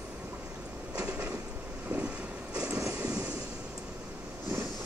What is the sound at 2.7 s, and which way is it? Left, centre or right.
Vehicle, right.